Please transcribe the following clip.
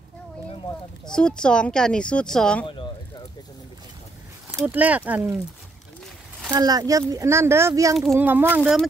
สูตรสองจ้ะนี่ สูตรสอง สูตรแรกอันนั่นละ อย่านั่นเด้อ เวียงถุงมะม่วงเด้อ มัน